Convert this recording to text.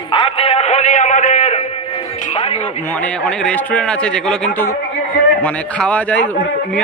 আপনি এখনই আমাদের মানে অনেক রেস্টুরেন্ট আছে যেগুলো কিন্তু মানে খাওয়া যায়।